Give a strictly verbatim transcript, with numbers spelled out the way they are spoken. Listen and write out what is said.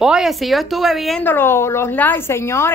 Oye, si yo estuve viendo lo, los likes, señores.